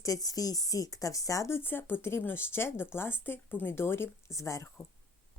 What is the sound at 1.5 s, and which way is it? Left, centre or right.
Speech, left.